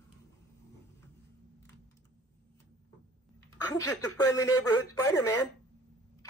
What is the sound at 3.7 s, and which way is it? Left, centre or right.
Speech, centre.